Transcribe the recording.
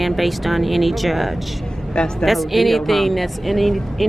Based on any judge. That's That's the whole deal, huh? anything that's any.